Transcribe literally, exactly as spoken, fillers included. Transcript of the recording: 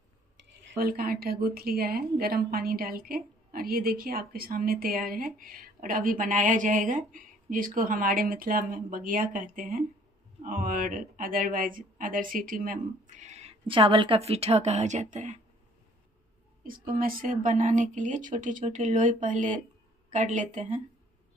चावल का आटा गूँथ लिया है गर्म पानी डाल के, और ये देखिए आपके सामने तैयार है। और अभी बनाया जाएगा, जिसको हमारे मिथिला में बगिया कहते हैं और otherwise other city में चावल का पीठा कहा जाता है। इसको मैं सेप बनाने के लिए छोटे छोटे लोई पहले कर लेते हैं।